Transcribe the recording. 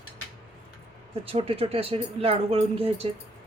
तर छोटे छोटे असे लाडू वळून घ्यायचे.